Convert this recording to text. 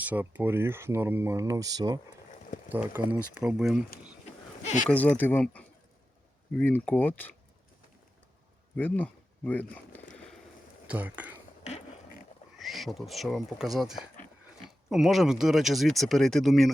Поріг, нормально, все. Так, а ну спробуємо показати вам VIN-код. Видно? Видно. Так. Що тут, що вам показати? Ну, можемо, до речі, звідси перейти до мінусів.